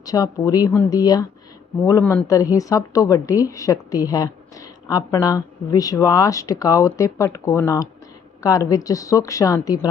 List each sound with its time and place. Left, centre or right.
0.0 s a woman's voice: centre